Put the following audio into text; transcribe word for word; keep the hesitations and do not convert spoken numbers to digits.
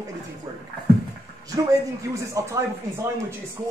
Editing work? Genome editing uses a type of enzyme which is called.